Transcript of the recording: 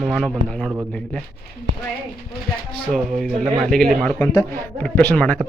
ಮಾನೋ ಬಂದ ನೋಡ್ಬೋದು ನೀವು ಇಲ್ಲಿ. ಸೊ ಇದೆಲ್ಲ ಮಾಲಿಗೆಲ್ಲಿ ಮಾಡ್ಕೊಂತ ಪ್ರಿಪ್ರೇಷನ್ ಮಾಡಕ್ಕೆ.